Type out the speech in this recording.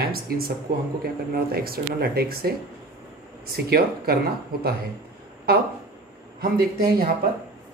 इन सबको हमको क्या करना होता है, एक्सटर्नल अटैक से सिक्योर करना होता है। अब हम देखते हैं यहाँ पर।